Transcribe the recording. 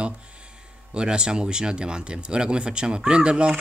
Ora siamo vicino al diamante. Ora come facciamo a prenderlo?